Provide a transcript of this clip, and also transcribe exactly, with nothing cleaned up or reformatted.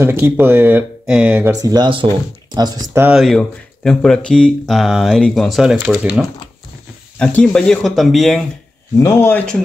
El equipo de eh, Garcilaso a su estadio. Tenemos por aquí a Eric González, por decir, ¿no? Aquí en Vallejo también no ha hecho una